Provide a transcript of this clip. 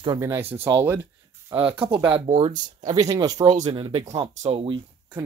Going to be nice and solid. A couple bad boards. Everything was frozen in a big clump, so we couldn't.